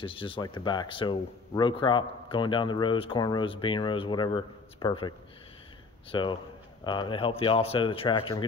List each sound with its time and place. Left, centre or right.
0.0 s speech: centre
6.1 s speech: centre